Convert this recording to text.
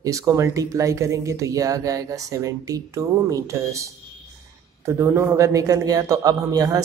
इसको मल्टीप्लाई करेंगे तो ये आ जाएगा 72 मीटर्स। तो दोनों अगर निकल गया तो अब हम यहाँ।